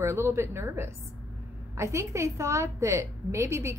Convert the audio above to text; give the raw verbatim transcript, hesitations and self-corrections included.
Were a little bit nervous. I think they thought that maybe